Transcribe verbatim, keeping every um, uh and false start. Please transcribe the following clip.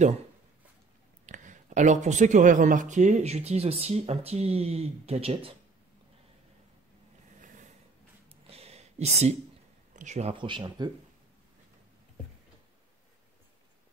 Alors pour ceux qui auraient remarqué, j'utilise aussi un petit gadget. Ici, je vais rapprocher un peu.